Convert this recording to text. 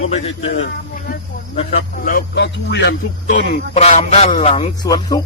ก็ไม่เคยเจอ นะครับ แล้วก็ทุเรียนทุกต้นปาล์มด้านหลังสวนทุก